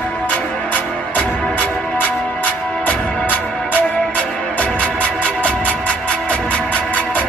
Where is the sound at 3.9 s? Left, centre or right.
Left.